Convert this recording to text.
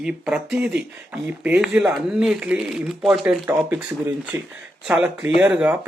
ఈ ప్రతిదీ ఈ పేజీల అన్నిటి ఇంపార్టెంట్ టాపిక్స్ గురించి చాలా క్లియర్గా.